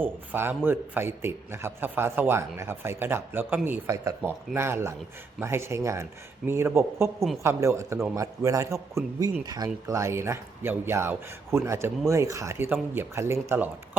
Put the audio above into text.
ฟ้ามืดไฟติดนะครับ ถ้าฟ้าสว่างนะครับ ไฟก็ดับ แล้วก็มีไฟตัดหมอกหน้าหลังมาให้ใช้งาน มีระบบควบคุมความเร็วอัตโนมัติ เวลาที่คุณวิ่งทางไกลนะ ยาวๆ คุณอาจจะเมื่อยขาที่ต้องเหยียบคันเร่งตลอด